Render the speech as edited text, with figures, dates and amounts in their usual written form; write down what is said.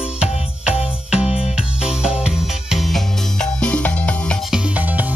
(no speech)